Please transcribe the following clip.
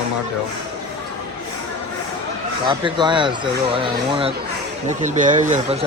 માટે. ટ્રાફિક તો અહીંયા જ છે. જો અહીંયા હું અને નિખિલ બે આવી ગયા. પછી.